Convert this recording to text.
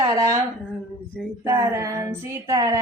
Ram Sitaram Sitaram.